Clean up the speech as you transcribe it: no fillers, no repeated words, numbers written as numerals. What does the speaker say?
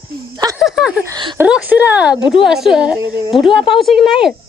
रक्सी र भुटुवा पाउँछ कि नै?